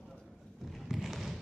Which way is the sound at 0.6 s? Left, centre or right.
Centre.